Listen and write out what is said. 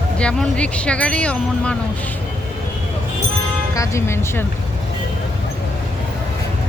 যেমন রিক্সা গাড়ি অমন মানুষ। কাজী মেনশন।